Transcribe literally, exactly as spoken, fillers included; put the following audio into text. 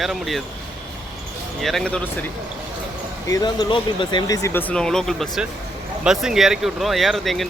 ஏற முடியாது, இறங்கத்தோட சரி. இதுதான் வந்து local bus, MTC பஸ்ஸுன்னு local bus. Bus இங்கே இறக்கி விட்ருவோம். ஏறது எங்கேன்னு.